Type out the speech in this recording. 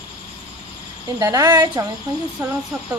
Li ntawd na tsoom phooj ywg txhua leej txhua tus.